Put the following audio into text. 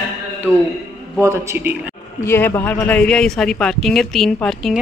तो बहुत अच्छी डील है। ये है बाहर वाला एरिया, ये सारी पार्किंग है, 3 पार्किंग है।